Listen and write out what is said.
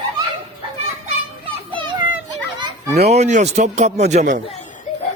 Ne oynuyoruz? Top kapmaca mı?